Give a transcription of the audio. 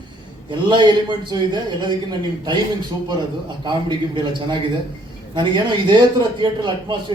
ಎಲ್ಲ ಎಲಿಮೆಂಟ್ಸು ಇದೆ. ಎಲ್ಲದಕ್ಕಿಂತ ನಿಮ್ಮ ಟೈಮಿಂಗ್ ಸೂಪರ್ ಅದು. ಆ ಕಾಮಿಡಿ ಗಿಮಿಡಿ ಎಲ್ಲ ಚೆನ್ನಾಗಿದೆ. ನನಗೇನೋ ಇದೇ ಥರ ಥಿಯೇಟ್ರಲ್ಲಿ ಅಟ್ಮಾಸ್ಫಿಯರ್.